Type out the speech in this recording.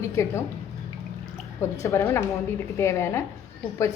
கொதிக்கட்டும். கொதித்த பிறகு நம்ம வந்து இதுக்கு தேவையான உப்பை.